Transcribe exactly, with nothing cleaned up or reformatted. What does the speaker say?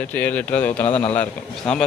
Litre ஏழு லிட்டராவது ஊற்றினா தான் நல்லாயிருக்கும் சாம்பார்.